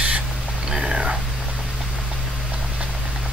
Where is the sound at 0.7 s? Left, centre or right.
Centre.